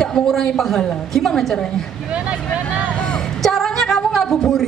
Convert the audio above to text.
Mengurangi pahala. Gimana caranya? Gimana? Caranya kamu ngabuburit.